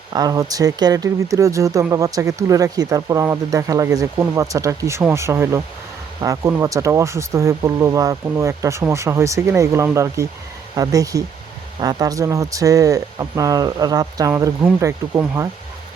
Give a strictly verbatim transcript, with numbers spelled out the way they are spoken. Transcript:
আর হচ্ছে ক্যারেটের ভিতরেও যেহেতু আমরা বাচ্চাকে তুলে রাখি, তারপর আমাদের দেখা লাগে যে কোন বাচ্চাটার কী সমস্যা হলো, কোন বাচ্চাটা অসুস্থ হয়ে পড়লো বা কোনো একটা সমস্যা হয়েছে কিনা, এগুলো আমরা আর কি দেখি। তার জন্য হচ্ছে আপনার রাতটা আমাদের ঘুমটা একটু কম হয়।